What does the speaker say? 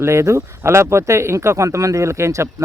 లేదు. అలా పోతే ఇంకా కొంతమంది వీళ్ళకి ఏం చెప్తున్నారు.